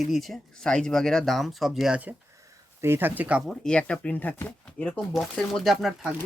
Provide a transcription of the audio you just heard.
দিয়েছে, সাইজ বাগেরা দাম সব যে আছে। তো এই থাকছে কাপড়, এই একটা প্রিন্ট থাকছে, এরকম বক্সের মধ্যে আপনার থাকবে।